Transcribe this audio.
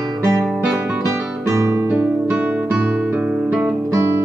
(no speech)